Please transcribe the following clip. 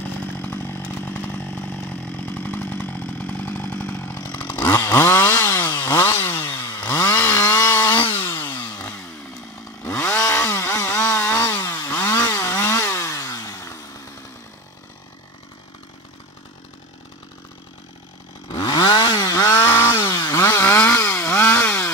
(no speech)